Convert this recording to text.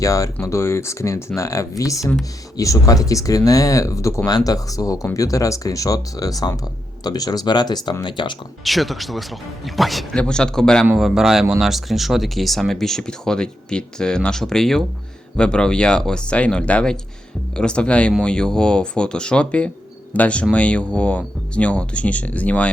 Я рекомендую скрінити на F8 і шукати ті скріни в документах свого комп'ютера, скріншот сампа. Тобі ж розбиратись там не тяжко. Че я только что высрал? Ебать. Для початку беремо, вибираємо наш скріншот, який саме більше підходить під наше прев'ю. Вибрав я ось цей 09. Розставляємо його в фотошопі. Далі ми його з нього, точніше, знімаємо.